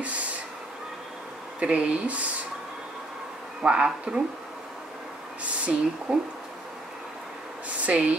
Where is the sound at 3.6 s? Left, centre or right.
Centre.